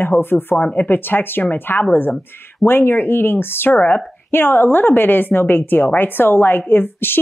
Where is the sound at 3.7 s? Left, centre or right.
Left.